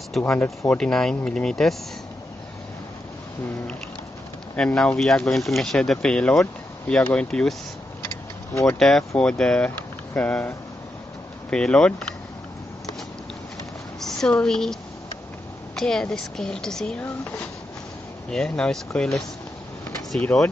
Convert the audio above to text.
249 millimeters. And now we are going to measure the payload. We are going to use water for the payload. So we tear the scale to zero. Yeah, now scale is zero.